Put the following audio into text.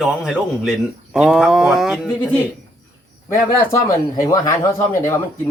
หนองให้ลงเล่นกินผักปอดกิน วิธี เวลาซ้อมมันให้หัวอาหารเขาซ้อมยังไงว่ามันกิน